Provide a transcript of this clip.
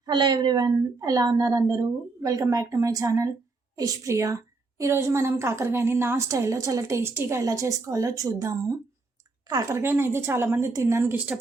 Hello everyone, ఎలా ఉన్నారు అందరూ? Welcome back to my channel Ishpriya. ఈరోజు మనం కాకరకాయని నా స్టైల్లో చాలా టేస్టీగా ఎలా చేసుకోవాలో చూద్దాము. కాకరకాయని అయితే చాలామంది తినడానికి.